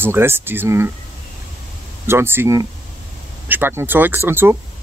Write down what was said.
Rest, diesen sonstigen Spackenzeugs und so.